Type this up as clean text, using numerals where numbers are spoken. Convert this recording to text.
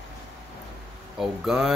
Ogun.